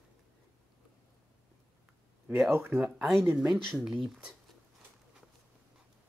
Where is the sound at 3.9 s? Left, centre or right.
Centre.